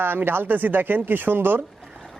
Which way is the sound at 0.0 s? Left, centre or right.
Right.